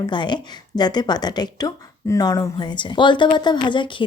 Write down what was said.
গায়ে, যাতে পাতাটা একটু নরম হয়ে যায়। পলতা পাতা ভাজা খেতে।